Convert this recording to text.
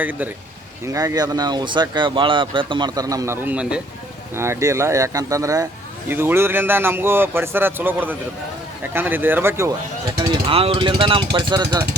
ಆಗಿದ್ದ ರೀ. ಹಿಂಗಾಗಿ ಅದನ್ನು ಉಳ್ಸಕ್ಕೆ ಭಾಳ ಪ್ರಯತ್ನ ಮಾಡ್ತಾರೆ ನಮ್ಮ ನರಗುಂದ ಮಂದಿ. ಅಡ್ಡಿ ಇಲ್ಲ. ಯಾಕಂತಂದ್ರೆ ಇದು ಉಳಿಯೋದ್ರಿಂದ ನಮಗೂ ಪರಿಸರ ಚಲೋ ಕೊಡ್ತೈತೆ ರೀ. ಯಾಕಂದ್ರೆ ಇದು ಇರ್ಬೇಕು ಇವು. ಯಾಕಂದ್ರೆ ಈ ಹಾವು ಇರೋದ್ರಿಂದ ನಮ್ಮ ಪರಿಸರ.